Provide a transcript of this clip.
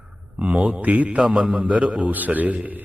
موتی تاں مندر اوسرے۔